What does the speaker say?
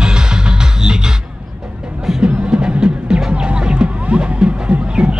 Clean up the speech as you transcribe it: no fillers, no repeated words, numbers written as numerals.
Lick it.